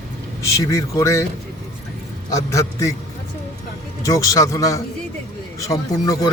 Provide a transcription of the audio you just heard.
শিবির করে আধ্যাত্মিক যোগ সাধনা সম্পূর্ণ করে।